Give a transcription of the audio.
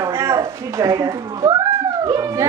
To Jada.